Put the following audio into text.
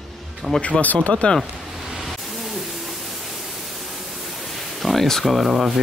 A motivação tá tendo. Então é isso, galera. Lavei.